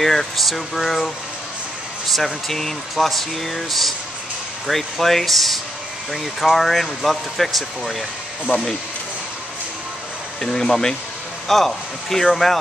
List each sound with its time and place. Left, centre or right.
0.0 s speech: centre
2.4 s speech: centre
8.5 s speech: centre
10.4 s speech: centre